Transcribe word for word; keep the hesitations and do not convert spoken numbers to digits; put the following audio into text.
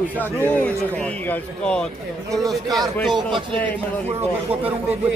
Brutto, figa, Scott. Con lo scarto facile che ti curano per, per uno o due.